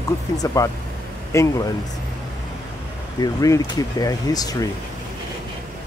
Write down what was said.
Good things about England, they really keep their history.